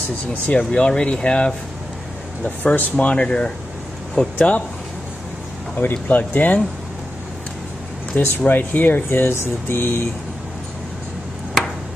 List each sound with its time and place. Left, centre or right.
0.3 s speech: left
2.4 s speech: left
3.1 s speech: left
5.8 s speech: left
8.2 s speech: left